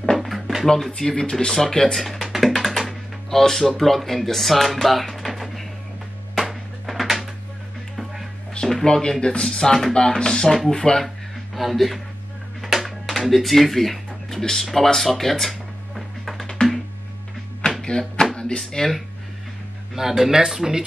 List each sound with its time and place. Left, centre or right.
0.0 s drawer open or close: centre
0.7 s speech: centre
2.0 s music: centre
2.8 s speech: centre
4.8 s music: centre
8.8 s speech: centre
11.5 s speech: centre
12.6 s music: centre
13.0 s speech: centre
16.6 s music: centre
17.8 s music: centre
18.6 s speech: centre
20.0 s speech: centre